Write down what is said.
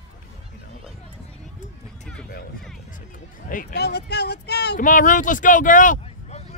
You know, like Tinkerbell or something. It's like, go play, man. Go, let's go, let's go. Come on, Ruth, let's go, girl.